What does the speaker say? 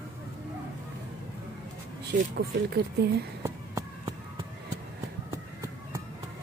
Shape को fill करते हैं।